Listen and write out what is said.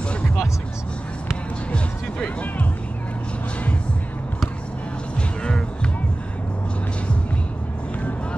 For causing 2-3. Serve.